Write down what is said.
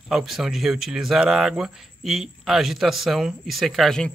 A opção de reutilizar água e a agitação e secagem.